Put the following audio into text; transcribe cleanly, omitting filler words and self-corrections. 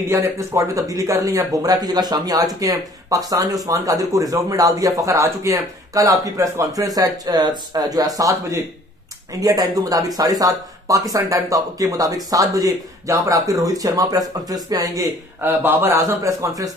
India ने अपने squad में तब्दीली कर ली है, बुमराह की जगह शामी आ चुके हैं, पाकिस्तान ने उस्मान कादिर को रिजर्व में डाल दिया, फखर आ चुके हैं। कल आपकी प्रेस कॉन्फ्रेंस है जो है 7 बजे इंडिया टाइम के मुताबिक 7:30, पाकिस्तान टाइम के मुताबिक 7 बजे, जहां पर आपके रोहित शर्मा प्रेस कॉन्फ्रेंस पे आएंगे, बाबर आजम प्रेस कॉन्फ्रेंस।